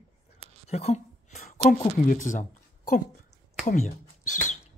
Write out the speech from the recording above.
Ja, komm. Komm, gucken wir zusammen. Komm, komm hier.